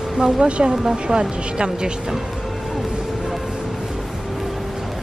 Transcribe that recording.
Małgosia chyba szła gdzieś tam, gdzieś tam.